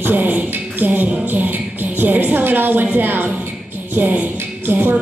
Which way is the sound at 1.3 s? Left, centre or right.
Right.